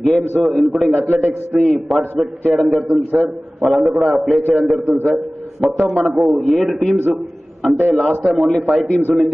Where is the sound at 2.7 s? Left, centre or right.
Centre.